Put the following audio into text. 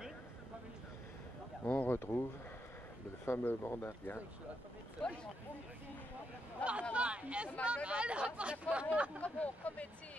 On retrouve le fameux banc d'Arguin. Komm hoch, komm, wir ziehen.